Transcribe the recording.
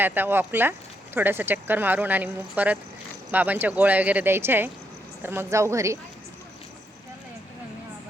आता वॉकला थोडंसं चक्कर मारून आणि मग परत बाबांच्या गोळ्या वगैरे द्यायच्या आहे, तर मग जाऊ घरी.